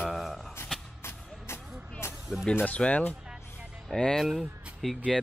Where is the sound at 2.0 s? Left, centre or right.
Left.